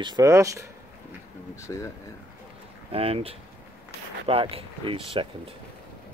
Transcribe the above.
Is first. You can see that, yeah. And back is second.